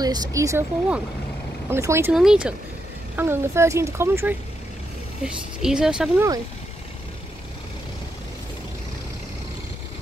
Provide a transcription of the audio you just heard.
It's E041 on the 20 to Nuneaton, and on the 13 to Coventry, it's E079.